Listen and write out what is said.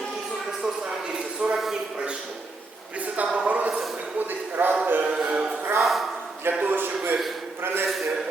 Ісус Христос народився, 40 днів пройшло. Пресвята Богородиця приходить в храм для того, щоб принести.